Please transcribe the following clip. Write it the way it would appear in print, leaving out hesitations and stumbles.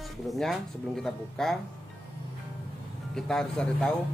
Sebelumnya, sebelum kita buka, kita harus cari tahu.